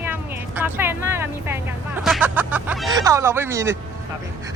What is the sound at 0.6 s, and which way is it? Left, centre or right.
Speech, centre.